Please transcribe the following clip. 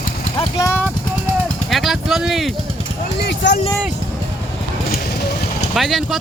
1,40,000। 1,40,000। 40 40। ভাইজান, কত?